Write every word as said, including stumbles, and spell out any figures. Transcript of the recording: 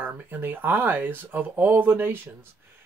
In the eyes of all the nations.